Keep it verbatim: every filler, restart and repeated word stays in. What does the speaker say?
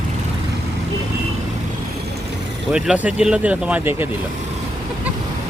Wait লসের জন্য দিল, তোমায় দেখে দিল।